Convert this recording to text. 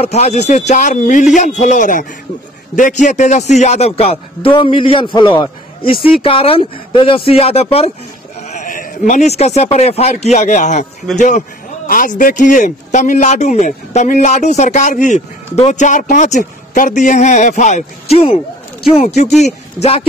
था जिसे 4 million follower है। देखिए तेजस्वी यादव का 2 मिलियन फॉलोअर। इसी कारण तेजस्वी यादव पर, मनीष कश्यप पर एफआईआर किया गया है। जो आज देखिए तमिलनाडु में, तमिलनाडु सरकार भी 2, 4, 5 कर दिए हैं एफआईआर। क्यों? क्यों? क्योंकि जाके।